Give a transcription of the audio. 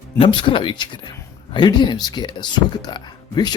ನಮಸ್ಕಾರ ವೀಕ್ಷಕರೇ, ಐಡಿಯಾ ನ್ಯೂಸ್ಗೆ ಸ್ವಾಗತ. ವೀಕ್ಷಕ.